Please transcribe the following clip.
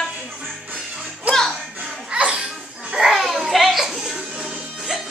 Are you okay?